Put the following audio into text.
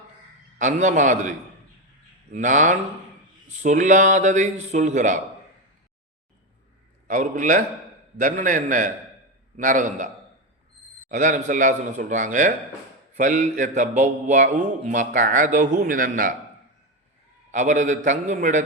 அந்த மாதிரி நான் சொல்லாததை சொல்கிறார், அவருக்குள்ள தண்டனை என்ன? நரகம்தான். அதான் நபி ஸல்லல்லாஹு அலைஹி வஸல்லம் சொல்றாங்க, ஃபல் யதபவ்வஉ மக்அதஹு மினன்னார், அவரது தங்கும்.